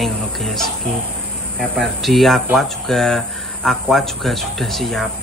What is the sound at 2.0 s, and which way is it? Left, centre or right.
Speech, centre.